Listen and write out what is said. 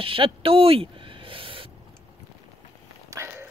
Chatouille.